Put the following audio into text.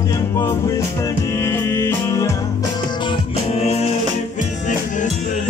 Tiempo fuiste mía, me difícil.